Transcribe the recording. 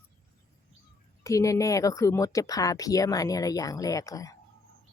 ที่แน่ๆก็คือมดจะพาเพี้ยมาเนี่ยละอย่างแรกค่ะ